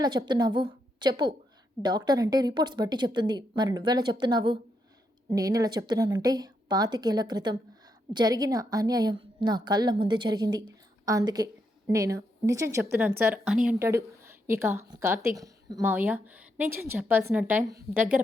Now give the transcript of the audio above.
ఎలా చెప్తున్నావు చెప్పు. డాక్టర్ అంటే రిపోర్ట్స్ బట్టి చెప్తుంది, మరి నువ్వెలా చెప్తున్నావు? నేను ఎలా చెప్తున్నానంటే 25 ఏళ్ల క్రితం జరిగిన అన్యాయం నా కళ్ళ ముందే జరిగింది, అందుకే నేను నిజం చెప్తున్నాను సార్ అని అంటాడు. ఇక కార్తీక్, మావయ్య నిజం చెప్పాల్సిన టైం దగ్గర.